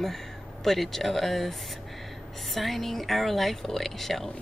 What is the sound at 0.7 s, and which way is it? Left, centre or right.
Speech, centre.